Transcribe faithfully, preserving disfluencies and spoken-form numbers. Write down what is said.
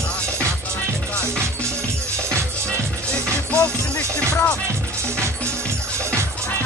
Niște pop și niște praf.